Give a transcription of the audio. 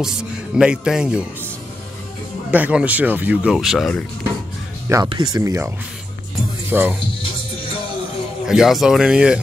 Nathaniel's. Back on the shelf, you go, shouted. Y'all pissing me off. So, have y'all sold any yet?